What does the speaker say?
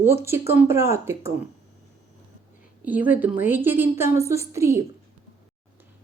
Вовчиком-братиком. І ведмедя він там зустрів.